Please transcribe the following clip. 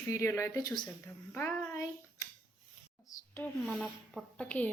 వీడియోలో అయితే చూసేద్దాం. బాయ్. ఫస్ట్ మన పొట్టకి.